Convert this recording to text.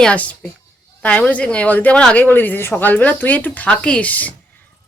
আসবে। তাই বলেছি, অদিতি আমার আগেই বলে দিয়েছে সকালবেলা তুই একটু থাকিস।